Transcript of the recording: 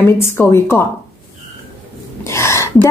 Gametes ꯀꯧꯏꯀꯣ.